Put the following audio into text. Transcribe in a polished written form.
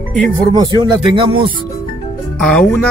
Información la tengamos a una.